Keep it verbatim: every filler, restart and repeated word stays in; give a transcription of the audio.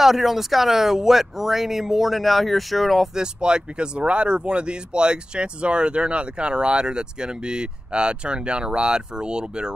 Out here on this kind of wet, rainy morning out here showing off this bike because the rider of one of these bikes, chances are they're not the kind of rider that's gonna be uh, turning down a ride for a little bit of